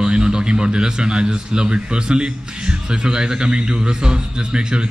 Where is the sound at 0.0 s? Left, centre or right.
Centre.